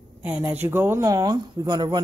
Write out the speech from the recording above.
And as you go along, we're going to run